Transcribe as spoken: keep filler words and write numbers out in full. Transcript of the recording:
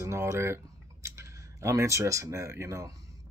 And all that. I'm interested in that, you know.